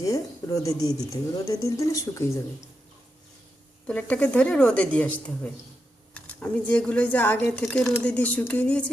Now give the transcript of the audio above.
দিয়ে রোদে দিয়ে দিতে হবে। রোদে দিয়ে দিলে শুকিয়ে যাবে। প্লেটটাকে ধরে রোদে দিয়ে আসতে হবে। আমি যেগুলো যে আগে থেকে রোদে দিয়ে শুকিয়ে নিয়েছি।